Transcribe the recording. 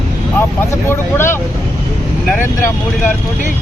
ఆ పసుపోడు కూడా నరేంద్ర మోడీ గారితో.